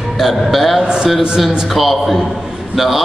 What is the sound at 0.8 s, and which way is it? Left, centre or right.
Speech, centre.